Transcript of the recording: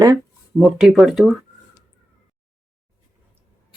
મુઠ્ઠી પડતું.